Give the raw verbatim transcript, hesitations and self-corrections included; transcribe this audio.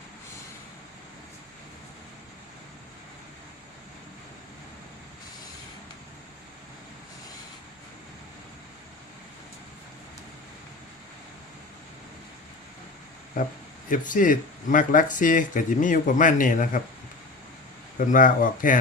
ครับ เอฟ ซี มักลักซีก็จะมีอยู่ประมาณนี้นะครับ เพิ่นว่าออกแท้